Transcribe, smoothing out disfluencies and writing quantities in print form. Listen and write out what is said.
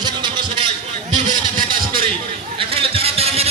আমরা সবাই দুর্বলতা প্রকাশ করি। এখন যারা ধর্ম।